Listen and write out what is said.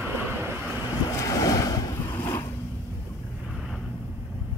(no speech)